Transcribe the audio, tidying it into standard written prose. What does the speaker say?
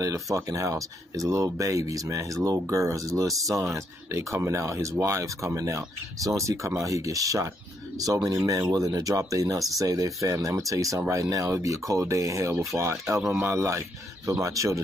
Of the fucking house. His little babies, man, his little girls, his little sons, they coming out. His wives coming out. As soon as he come out, he gets shot. So many men willing to drop their nuts to save their family. I'm gonna tell you something right now. It'd be a cold day in hell before I ever in my life for my children.